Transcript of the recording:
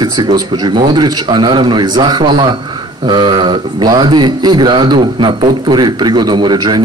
Gospođi Modrić, a naravno i zahvala vladi i gradu na potpori prigodom uređenja.